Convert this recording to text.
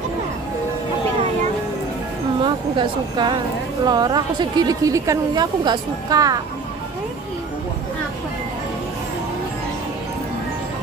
Aku nggak suka. Lora aku segili-gilikan aku nggak suka.